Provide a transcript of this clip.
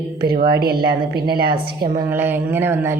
പരിപാടിയല്ലാന്ന്. പിന്നെ ലാസ്റ്റ് നമ്മൾ എങ്ങനെ വന്നാലും.